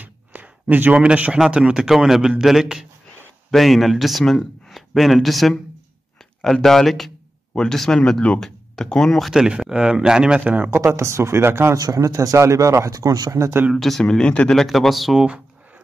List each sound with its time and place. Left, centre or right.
0.0 s a sound: right
0.9 s a man's voice: right; by 9.3 s centre
9.3 s a man's voice: centre
11.0 s speech: right
11.7 s speech: right
13.4 s speech: right
13.7 s speech: centre
14.0 s speech: centre
14.5 s speech: centre
15.1 s a man's voice: centre